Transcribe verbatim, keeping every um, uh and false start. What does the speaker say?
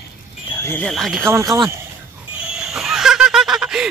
Kita lihat-lihat lagi kawan-kawan.